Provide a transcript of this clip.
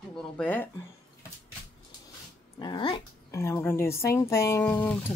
A little bit. All right, and then we're going to do the same thing to